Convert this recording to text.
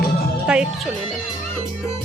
তাই একটু চলে এলাম।